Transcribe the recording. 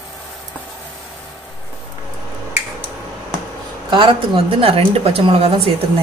காரத்துக்கு வந்து நான் 2 பச்சை மிளகா தான் சேர்த்துருந்தேன்.